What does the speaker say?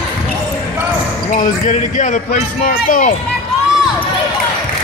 Come on, let's get it together. Play smart ball.